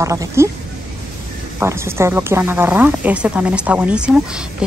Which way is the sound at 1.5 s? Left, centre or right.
Centre.